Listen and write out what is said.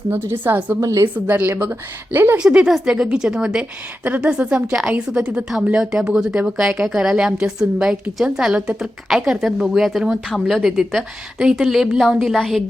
तुझी सासू पण लय सुधारले बघ, लय लक्ष देत असते ग किचनमध्ये. तर तसंच आमच्या आईसुद्धा तिथं थांबल्या होत्या, बघत होत्या बघ काय काय करायला आमच्या सुनबाई किचन चालवत्या, तर काय करतात बघूया, तर मग थांबले होते तिथं. तर इथं लेप लावून दिला आहे.